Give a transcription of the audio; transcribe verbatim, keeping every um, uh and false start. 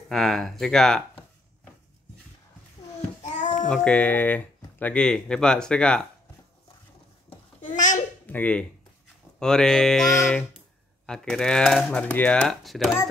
Nah, setrika. Oke, lagi lipat setrika. Lagi. Hore. Akhirnya Marjia sudah.